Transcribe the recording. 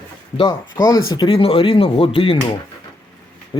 Да, вклалися то рівно, рівно в годину.